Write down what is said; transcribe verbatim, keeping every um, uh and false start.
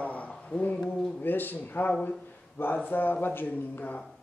Abahungu benshi nkawe baza bajoininga.